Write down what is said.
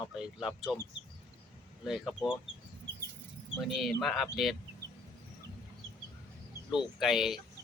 ไปรับชม เลยครับผม มื้อนี้มาอัปเดต ลูกไก่